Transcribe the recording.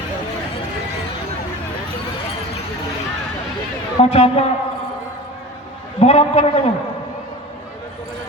আচ্ছা, আমরা বরণ করে নেব।